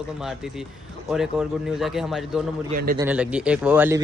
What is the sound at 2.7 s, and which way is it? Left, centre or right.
Speech, right.